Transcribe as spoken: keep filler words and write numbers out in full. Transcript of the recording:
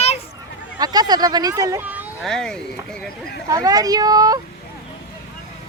அக்கா சொல்றப்ப நீ சொல்லு. How are you?